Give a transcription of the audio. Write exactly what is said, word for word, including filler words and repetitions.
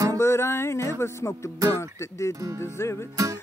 But I ain't ever smoked a blunt that didn't deserve it.